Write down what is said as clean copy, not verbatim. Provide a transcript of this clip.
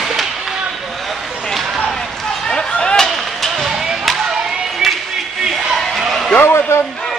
Go with him.